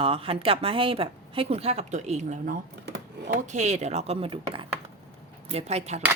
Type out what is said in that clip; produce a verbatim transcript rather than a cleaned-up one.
หันกลับมาให้แบบให้คุณค่ากับตัวเองแล้วเนาะ โอเค เดี๋ยวเราก็มาดูกัน เดี๋ยวไพ่ทาโรต์